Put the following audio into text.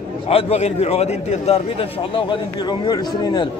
عاد باغي نبيعو، غادي ندير الدار بيضاء ان شاء الله وغادي نبيعو 120,000.